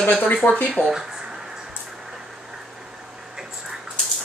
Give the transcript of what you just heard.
By 34 people.